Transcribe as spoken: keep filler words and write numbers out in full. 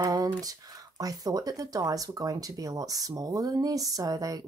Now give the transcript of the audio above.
And I thought that the dies were going to be a lot smaller than this, so they